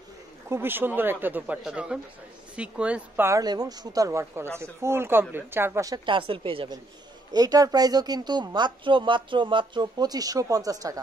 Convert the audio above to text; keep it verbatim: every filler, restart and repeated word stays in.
খুবই সুন্দর একটা দোপাট্টা দেখুন, সিকোয়েন্স, পার্ল এবং সুতার ওয়ার্ক করা আছে, ফুল কমপ্লিট, চারপাশে টার্সেল পেয়ে যাবেন। এইটার প্রাইসও কিন্তু মাত্র মাত্র মাত্র পঁচিশশো পঞ্চাশ টাকা।